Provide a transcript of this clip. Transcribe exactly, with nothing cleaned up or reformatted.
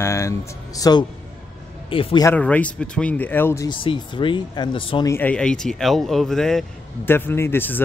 And so if we had a race between the L G C three and the Sony A eighty L over there, definitely this is a